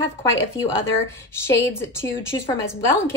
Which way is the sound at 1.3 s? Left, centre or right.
Centre.